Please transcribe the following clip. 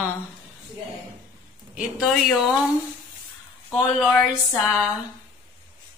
Ito yung color sa